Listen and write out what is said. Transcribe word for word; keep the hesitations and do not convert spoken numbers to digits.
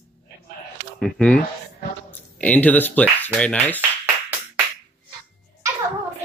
Mm-hmm. Into the splits. Very nice.